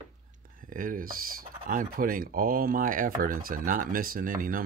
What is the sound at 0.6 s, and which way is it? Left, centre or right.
Speech, right.